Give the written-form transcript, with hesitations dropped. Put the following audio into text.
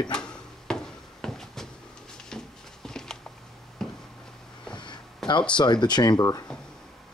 Outside the chamber.